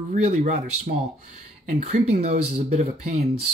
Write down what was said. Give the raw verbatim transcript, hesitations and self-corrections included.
Really rather small, and crimping those is a bit of a pain.